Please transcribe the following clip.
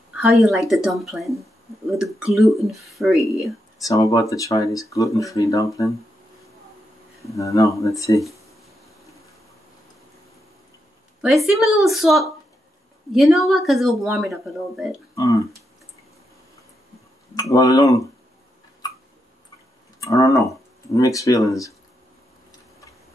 How you like the dumpling with gluten-free? So I'm about to try this gluten-free dumpling. I don't know, let's see. But it seems a little soft. You know what? Because it'll warm it up a little bit. Well, I don't know. Mixed feelings.